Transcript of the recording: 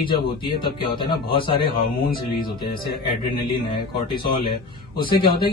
जब होती है तब क्या होता है ना, बहुत सारे हार्मोन्स रिलीज होते हैं, जैसे एड्रेनलिन है, कॉर्टिसोल है। उससे क्या होता है।